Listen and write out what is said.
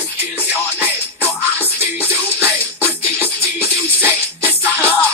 Is your name, your honesty to play with dignity you say it's not her.